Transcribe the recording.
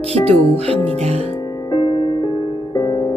기도합니다.